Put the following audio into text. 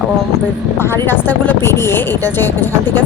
পাহাড়ি রাস্তাগুলো পেরিয়ে এটা যেখান থেকে।